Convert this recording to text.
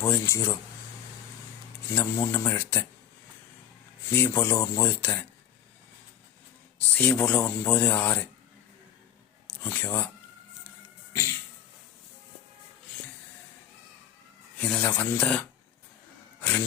0 இந்த 3 நம்பர் எடுத்தேன். பி போர்டில் 9 தரேன், சி போர்டில் 9 6. ஓகேவா? இதில் வந்தால் 2.